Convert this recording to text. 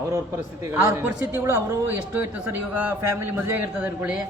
ಅವ್ರವ್ರ ಪರಿಸ್ಥಿತಿಗಳು. ಅವ್ರ ಪರಿಸ್ಥಿತಿಗಳು ಅವರು ಎಷ್ಟೋ ಇರ್ತದೆ ಸರ್. ಇವಾಗ ಫ್ಯಾಮಿಲಿ ಮದುವೆ ಆಗಿರ್ತದೆ ಅನ್ಕೊಳ್ಳಿ.